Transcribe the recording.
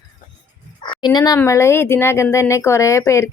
പിന്നെ നമ്മൾ ഇതിനകം തന്നെ കുറേ പേർക്ക്.